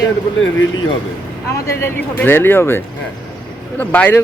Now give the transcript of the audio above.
বলে রেলি হবে। আমাদের র্যালি হবে। র্যালি হবে। হ্যাঁ। এটা বাইরে।